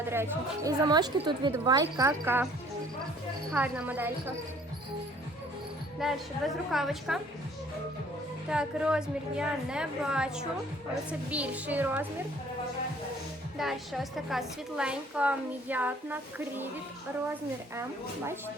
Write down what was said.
До речі. І замочки тут від YKK. Гарна моделька. Далі безрукавочка. Так, розмір я не бачу, але це більший розмір. Далі ось така світленька, м'ятна, крівіт, розмір М. Бачите?